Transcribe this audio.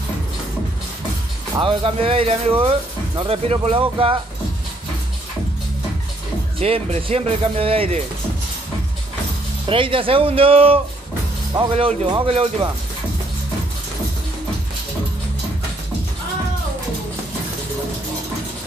Hago el cambio de aire, amigo, ¿eh? No respiro por la boca. Siempre, siempre el cambio de aire. 30 segundos. Vamos que la última, vamos que la última.